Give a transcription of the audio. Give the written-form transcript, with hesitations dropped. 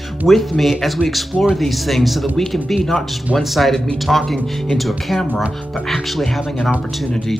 With me as we explore these things so that we can be not just one-sided me talking into a camera, but actually having an opportunity.